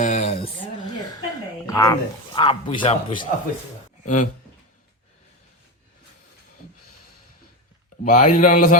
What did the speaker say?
വായിലിടാനുള്ള.